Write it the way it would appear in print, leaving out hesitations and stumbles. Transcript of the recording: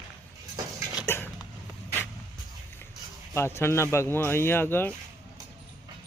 પાછળના ભાગમાં અહીંયા આગળ.